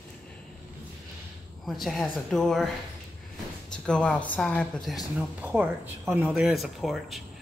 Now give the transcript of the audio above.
Which it has a door to go outside, but there's no porch. Oh no, there is a porch.